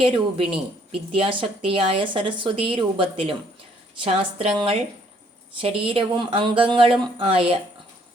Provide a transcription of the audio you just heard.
രൂപിണി വിദ്യാശക്തിയായ സരസ്വതീ രൂപത്തിലും ശാസ്ത്രങ്ങൾ ശരീരവും അംഗങ്ങളും ആയ.